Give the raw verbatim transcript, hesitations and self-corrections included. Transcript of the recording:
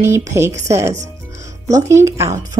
Pig says, looking out from.